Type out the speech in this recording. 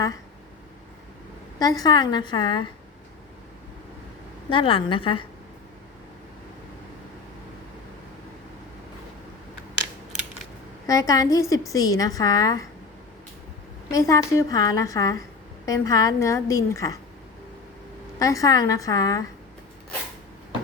ด้านข้างนะคะ ด้านหลังนะคะ รายการที่ 14 นะคะ ไม่ทราบชื่อพระนะคะ เป็นพระเนื้อดินค่ะ ด้านข้างนะคะ